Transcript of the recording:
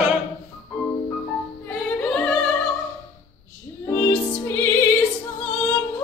Eh bien, je suis.